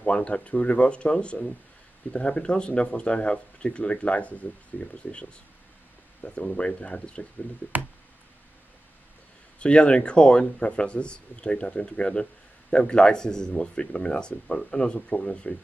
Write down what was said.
1 and type 2 reverse turns and beta hairpin turns, and therefore they have particularly glycines in particular positions. That's the only way to have this flexibility. So generally in coil preferences, if you take that in together, you have glycines is the most frequent amino acid, and also proline is